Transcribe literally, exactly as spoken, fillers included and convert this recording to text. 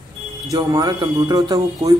जो हमारा कंप्यूटर होता है वो कोई।